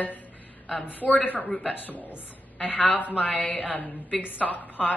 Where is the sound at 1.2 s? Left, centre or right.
Left.